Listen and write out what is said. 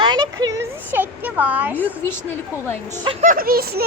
Böyle kırmızı şekli var. Büyük vişneli kolaymış. Vişne.